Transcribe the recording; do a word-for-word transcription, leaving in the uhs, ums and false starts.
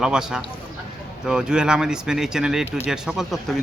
ভালোবাসা। তো জুয়েল আহমেদ স্পেন এই চ্যানেলে এ টু জেড সকল তথ্য।